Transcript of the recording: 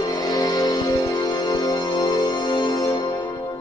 (no speech)